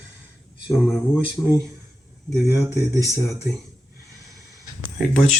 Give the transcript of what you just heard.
Сьомий, восьмий, дев'ятий, десятий. Як бачите,